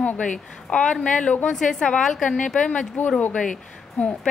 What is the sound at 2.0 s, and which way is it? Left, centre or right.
Speech, centre.